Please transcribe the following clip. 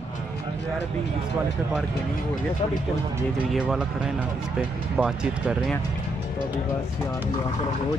यार अभी इस वाले पे बार्गेनिंग हो रही है थोड़ी बहुत, ये जो ये वाला खड़ा है ना, इस पर बातचीत कर रहे हैं। तो अभी बस यार दुआ करो हो।